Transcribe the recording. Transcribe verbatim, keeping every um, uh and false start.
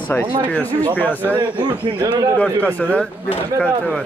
İç piyasa, iç piyasa dört kasada bir kalite var.